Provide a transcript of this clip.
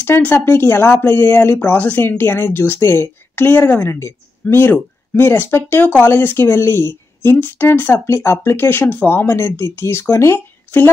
Instant సప్లీకి ఎలా apply చేయాలి, process ఏంటి అనేది చూస్తే క్లియర్గా వినండి. మీరు మీ రెస్పెక్టివ్ కాలేజెస్కి వెళ్ళి instant supply application form అనేది తీసుకొని ఫిల్అప్.